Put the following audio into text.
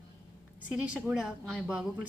శిరీష కూడా ఆమె బాగోగులు.